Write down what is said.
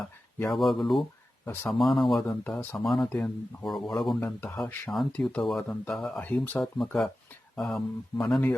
ಯಾವಾಗಲೂ ಸಮಾನವಾದಂತಹ, ಸಮಾನತೆಯನ್ನು ಒಳಗೊಂಡಂತಹ, ಶಾಂತಿಯುತವಾದಂತಹ, ಅಹಿಂಸಾತ್ಮಕ.